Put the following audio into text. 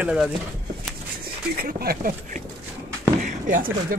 लगा दी। यहाँ से तो।